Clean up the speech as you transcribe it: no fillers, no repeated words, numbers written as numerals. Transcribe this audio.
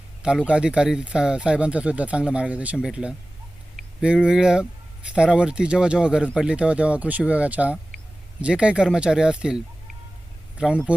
तालुका अधिकारी साहेबांचं सुद्धा चांगलं मार्गदर्शन भेटलं. वेगवेगळ्या स्तरावरती जेव्हा जेव्हा गरज पडली तेव्हा तेव्हा कृषी विभागाच्या जे काही कर्मचारी असतील ग्राउंड.